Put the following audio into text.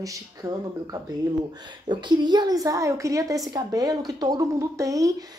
Esticando o meu cabelo. Eu queria alisar, eu queria ter esse cabelo que todo mundo tem.